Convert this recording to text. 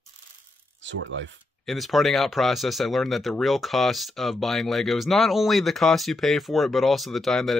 Sort life. In this parting out process, I learned that the real cost of buying Lego is not only the cost you pay for it, but also the time that